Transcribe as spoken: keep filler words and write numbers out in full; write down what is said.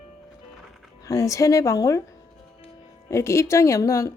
한 세네 방울 이렇게 잎장이 없는.